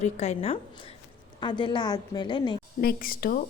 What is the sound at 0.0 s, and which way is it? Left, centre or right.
A woman's voice, left.